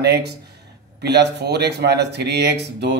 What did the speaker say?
X plus 4x minus 3x, दो।